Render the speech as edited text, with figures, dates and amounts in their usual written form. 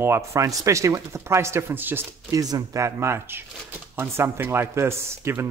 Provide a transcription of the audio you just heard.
Up front, especially when the price difference just isn't that much on something like this, given